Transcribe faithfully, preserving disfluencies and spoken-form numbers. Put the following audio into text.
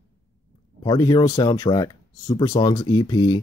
Party Hero Soundtrack, Super Songs E P.